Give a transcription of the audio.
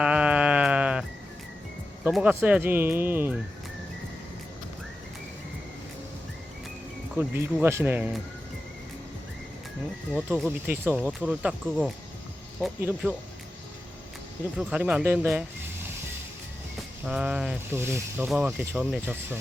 아, 넘어갔어야지. 그걸 밀고 가시네. 응? 워터 그 밑에 있어. 워터를 딱 그거. 이름표 가리면 안 되는데. 아, 또 우리 러밤한테 졌네, 졌어.